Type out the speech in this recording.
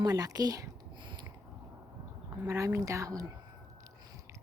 Malaki. Maraming dahon.